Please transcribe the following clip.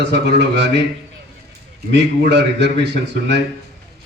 సభలో కానీ మీకు కూడా రిజర్వేషన్స్ ఉన్నాయి.